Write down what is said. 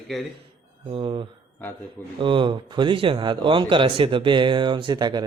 ઓ. હાથે ફૂલી. ઓ, ફૂલી છે ને હાથ. ઓમ કરે સીધો, બે ઓમ સીધા કરે.